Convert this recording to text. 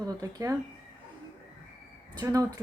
Що то таке? Чи вона